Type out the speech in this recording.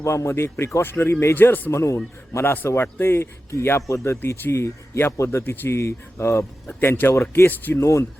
एक precautionary measures म्हणून मला असं वाटतंय की या पद्धतीची त्यांच्यावर केसची नोंद.